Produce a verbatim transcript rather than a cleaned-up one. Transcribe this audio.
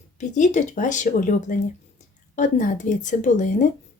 Підійдуть ваші улюблені. Одна-дві цибулини.